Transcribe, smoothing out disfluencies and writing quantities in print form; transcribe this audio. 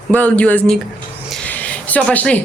Балдёзник. Все, пошли.